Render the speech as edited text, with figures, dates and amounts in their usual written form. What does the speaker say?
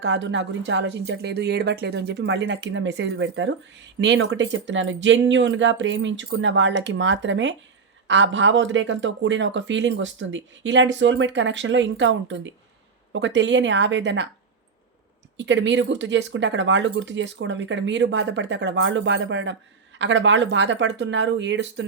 కాదు, నా గురించి ఆలోచించట్లేదు, ఏడవట్లేదు అని చెప్పి మళ్ళీ నాకు కింద మెసేజ్లు పెడతారు. నేను ఒకటే చెప్తున్నాను, జెన్యూన్గా ప్రేమించుకున్న వాళ్ళకి మాత్రమే ఆ భావోద్రేకంతో కూడిన ఒక ఫీలింగ్ వస్తుంది. ఇలాంటి సోల్మేట్ కనెక్షన్లో ఇంకా ఉంటుంది ఒక తెలియని ఆవేదన. ఇక్కడ మీరు గుర్తు చేసుకుంటే అక్కడ వాళ్ళు గుర్తు చేసుకోవడం, ఇక్కడ మీరు బాధపడితే అక్కడ వాళ్ళు బాధపడడం, అక్కడ వాళ్ళు బాధపడుతున్నారు, ఏడుస్తున్నారు.